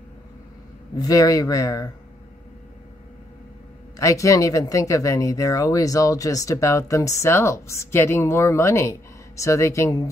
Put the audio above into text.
Very rare. I can't even think of any. They're always all just about themselves, getting more money so they can